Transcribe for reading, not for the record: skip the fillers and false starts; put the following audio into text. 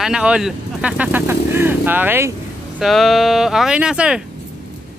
Sana all. Okay. So, okay na, sir.